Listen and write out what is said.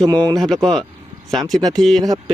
ชั่วโมงนะครับ แล้วก็ 30 นาทีนะครับ